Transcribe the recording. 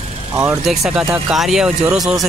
और देख सकत हा कार्य जोरों शोरों से।